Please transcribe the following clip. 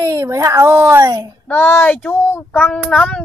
Vậy hả ơi. Đây chú căng lắm.